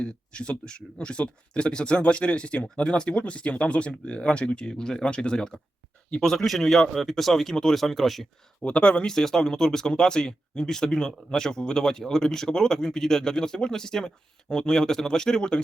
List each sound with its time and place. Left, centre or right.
0.0 s speech: left
4.7 s speech: centre
6.4 s speech: centre
8.6 s speech: left
9.0 s speech: centre